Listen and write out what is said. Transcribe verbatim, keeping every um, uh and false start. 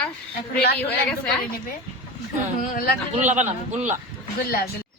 Ready হয়ে গেছে। নেবে। গোল্লা বানাবো, গোল্লা। গোল্লা।